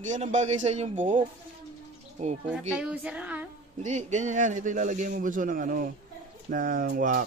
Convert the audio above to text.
Yan ang bagay sa inyong buhok. Oh, pogi. Tayo sir ah. Hindi, ganyan yan. Ito ilalagay mo bunso ng ano, ng wax.